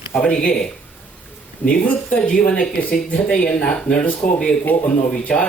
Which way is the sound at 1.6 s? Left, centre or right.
Left.